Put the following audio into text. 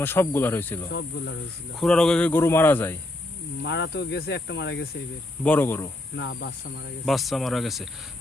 সবগুলার হয়েছিল? সবগুলার হয়েছিল। খুরা রোগে কি গরু মারা যায়? মারা তো গেছে, একটা মারা গেছে এবার। বড় গরু? না, বাচ্চা মারা গেছে। বাচ্চা মারা গেছে।